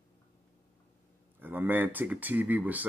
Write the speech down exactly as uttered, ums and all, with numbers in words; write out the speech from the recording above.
As my man Ticket T V would say.